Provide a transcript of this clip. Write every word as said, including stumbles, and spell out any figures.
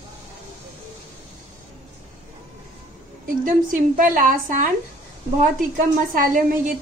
एकदम सिंपल, आसान, बहुत ही कम मसाले में ये।